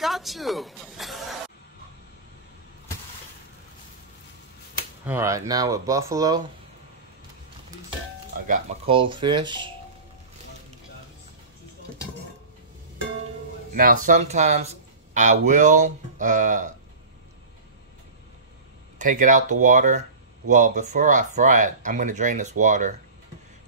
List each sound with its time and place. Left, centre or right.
0.0 s a woman's voice: centre
5.0 s speech: centre
8.5 s speech: centre
13.7 s speech: right
18.9 s speech: right